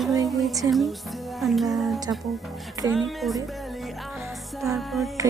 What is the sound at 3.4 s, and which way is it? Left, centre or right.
Music, centre.